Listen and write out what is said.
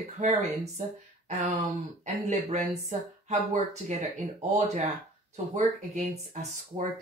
Aquarians and Librans have worked together in order to work against a Scorpion.